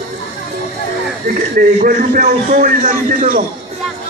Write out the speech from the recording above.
Les Guadeloupéens au fond et les invités devant.